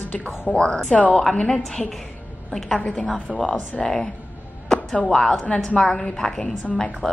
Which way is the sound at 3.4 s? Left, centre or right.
Left.